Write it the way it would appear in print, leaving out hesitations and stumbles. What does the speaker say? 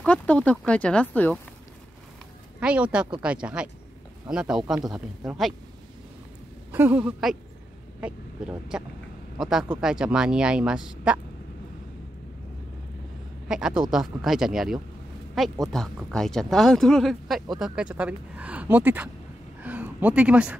かった、おたふくかいちゃん、ラストよ。はい、おたふくかいちゃん、はい。あなたおかんと食べんやったろ。はい。はい。はい、クロちゃん。おたふくかいちゃん間に合いました。はい、あとおたふくかいちゃんにやるよ。はい、おたふくかいちゃん。あ、取られる。はい、おたふくかいちゃん食べに。持っていった。持っていきました。